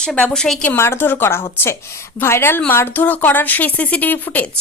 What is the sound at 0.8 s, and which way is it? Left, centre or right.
A woman's voice, left.